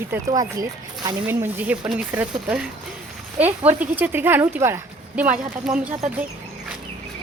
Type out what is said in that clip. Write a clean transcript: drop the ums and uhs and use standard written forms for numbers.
इथंच वाजले आणि मेन म्हणजे हे पण विसरत होतं. ए, वरती की छत्री घाण होती बाळा, दे माझ्या हातात, मम्मीच्या हातात दे.